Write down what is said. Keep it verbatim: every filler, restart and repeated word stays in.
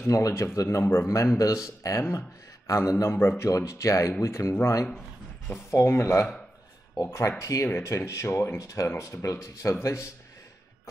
Knowledge of the number of members M and the number of joints J, we can write the formula or criteria to ensure internal stability. So this